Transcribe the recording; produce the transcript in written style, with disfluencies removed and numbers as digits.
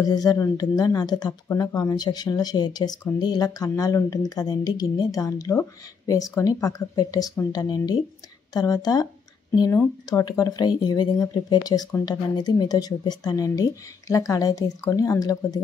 Procedure ఉంటుందో నాతో తప్పకుండా కామెంట్ సెక్షన్లో షేర్ చేసుకోండి. ఇలా కన్నాలు ఉంటుంది కదండి గిన్నె, దాంట్లో వేసుకొని పక్కకు పెట్టేసుకుంటానండి. తర్వాత నేను తోటకూర ఫ్రై ఏ విధంగా ప్రిపేర్ చేసుకుంటాను అనేది మీతో చూపిస్తానండి. ఇలా కడాయి తీసుకొని అందులో కొద్దిగా